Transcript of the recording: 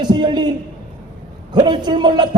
열린 그럴 줄 몰랐다.